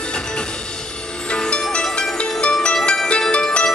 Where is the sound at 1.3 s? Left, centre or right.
Centre.